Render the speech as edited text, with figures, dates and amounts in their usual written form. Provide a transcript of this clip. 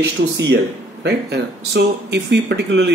CH2Cl, right? So if we particularly